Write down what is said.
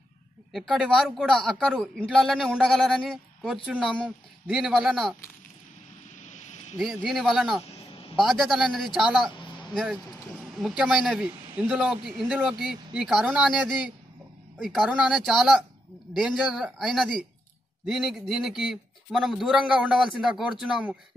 ఎక్కడి వారు కూడా అక్కరు ఇంట్లలోనే ఉండగలరని కోరుచున్నాము. దీని వలన బాధ్యతలు అనేది చాలా ముఖ్యమైనవి. ఇందులోకి ఈ కరోనా అనేది చాలా డేంజర్ అయినది. దీనికి మనం దూరంగా ఉండవలసిందిగా కోరుచున్నాము.